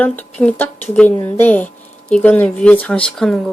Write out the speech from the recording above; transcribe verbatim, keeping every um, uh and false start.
계란 토핑이 딱 두 개 있는데 이거는 위에 장식하는 거.